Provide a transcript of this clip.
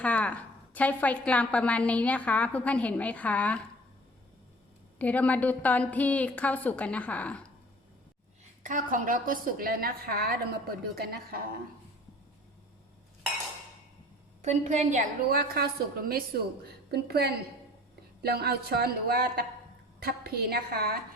ค่ะ ใช้ไฟกลางประมาณนี้นะคะ เพื่อนๆเห็นไหมคะ เดี๋ยวเรามาดูตอนที่ข้าวสุกกันนะคะ ข้าวของเราก็สุกแล้วนะคะ เรามาเปิดดูกันนะคะ เพื่อนๆอยากรู้ว่าข้าวสุกหรือไม่สุก เพื่อนๆลองเอาช้อนหรือว่าทัพพีนะคะ